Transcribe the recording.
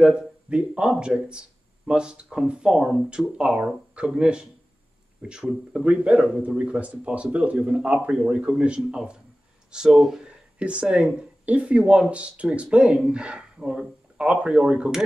That the objects must conform to our cognition, which would agree better with the requested possibility of an a priori cognition of them. So he's saying, if you want to explain or a priori cognition,